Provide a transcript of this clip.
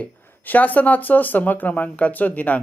शासनाचं समक्रमांकाचं दिनांक.